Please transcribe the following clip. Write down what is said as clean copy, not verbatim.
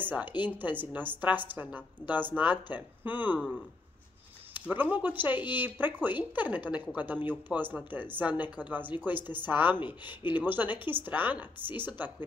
Intenzivna, strastvena, da znate. Vrlo moguće i preko interneta nekoga da mi upoznate za neke od vas, vi koji ste sami, ili možda neki stranac, isto tako.